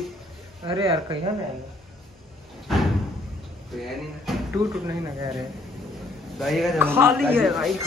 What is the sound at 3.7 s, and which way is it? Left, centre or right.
A man's voice, centre.